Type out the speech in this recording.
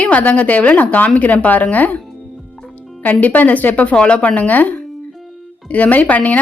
வதங்க தேவையில்ல, நான் காமிக்கிறேன் பாருங்கள். கண்டிப்பாக இந்த ஸ்டெப்பை ஃபாலோ பண்ணுங்கள். இதை மாதிரி பண்ணிங்கன்னா.